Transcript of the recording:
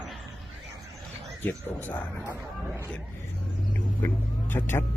7 องศานะครับ7ดูกันชัดๆ